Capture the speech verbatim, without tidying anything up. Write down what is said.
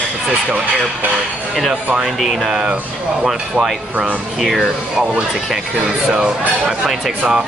Francisco airport. Ended up finding uh, one flight from here all the way to Cancun. So my plane takes off.